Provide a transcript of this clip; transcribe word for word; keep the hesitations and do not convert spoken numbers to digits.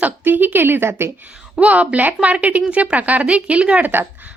सक्तीही केली जाते व ब्लॅक मार्केटिंगचे प्रकार देखील घडतात.